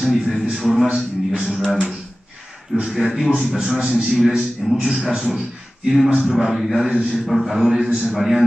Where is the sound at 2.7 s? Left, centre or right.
Centre.